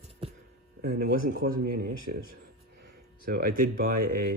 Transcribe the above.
And it wasn't causing me any issues. So I did buy a